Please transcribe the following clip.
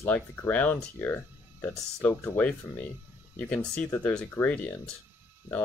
Like the ground here that's sloped away from me, you can see that there's a gradient. Now